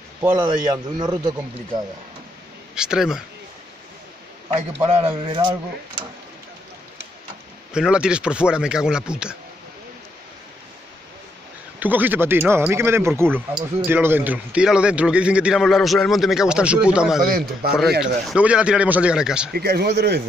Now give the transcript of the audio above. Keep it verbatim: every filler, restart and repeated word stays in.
Pola de Allande, unha ruta complicada. Extrema. Hai que parar a beber algo. Pero no la tires por fuera, me cago en la puta. Tú cogiste para ti, ¿no? A mí que me den por culo. Basura. Tíralo dentro, tíralo dentro. Lo que dicen que tiramos la basura en el monte, me cago hasta en su puta Basura se va pa madre. Dentro, pa Correcto. Mierda. Luego ya la tiraremos al llegar a casa. Que queres unha cerveza?